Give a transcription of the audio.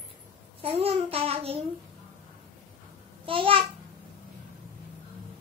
Senyum kayak gini. Kayak.